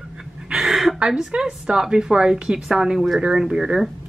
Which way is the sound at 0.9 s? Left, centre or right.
Centre.